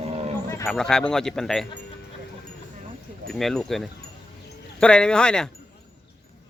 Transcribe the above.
ถามราคาเบิ่งว่าจิปันใด เป็นแม่ลูกเลยนี่ เท่าไหร่ในแม่ห้อยเนี่ย